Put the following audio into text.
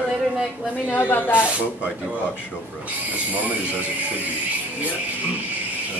Later, Nick. Let me know about that. Quote by Deepak Chopra: "This moment is as it should be." Yeah.